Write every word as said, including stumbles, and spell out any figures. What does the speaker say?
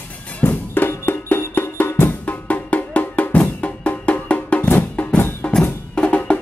(no speech)